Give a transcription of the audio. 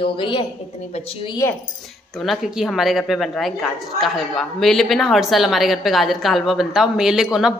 हो गई है, इतनी बची हुई है। तो ना क्योंकि हमारे घर पे बन रहा है गाजर का हलवा, मेले पे ना हर साल हमारे घर पे गाजर का हलवा बनता है और मेले को ना।